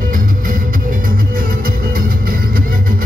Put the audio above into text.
(no speech)